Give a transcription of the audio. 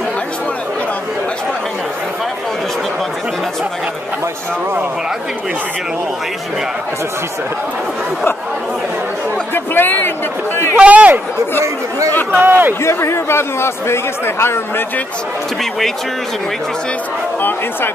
I just want to, you know, I just want to hang out. And if I have to hold your spit bucket, then that's what I got to do. My straw. No, but I think we should get a little Asian guy. That's what she said. The plane! The plane! Plane! The plane! The plane! Plane! You ever hear about in Las Vegas they hire midgets to be waiters and waitresses inside?